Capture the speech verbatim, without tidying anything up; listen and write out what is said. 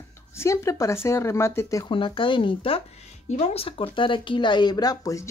Siempre para hacer el remate tejo una cadenita y vamos a cortar aquí la hebra, pues.